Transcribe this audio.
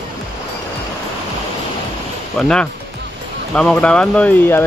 Pues nada, vamos grabando y a ver.